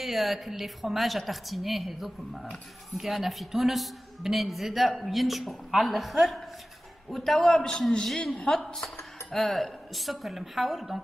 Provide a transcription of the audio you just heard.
Les fromages à tartiner هذوكم نتاعنا في تونس بنين زاده وينجحوا على الآخر. وتوا باش نجي نحط السكر المحور. Donc.